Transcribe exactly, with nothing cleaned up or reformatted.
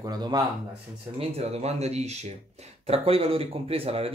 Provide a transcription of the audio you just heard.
La domanda, essenzialmente la domanda dice: tra quali valori è compresa la radice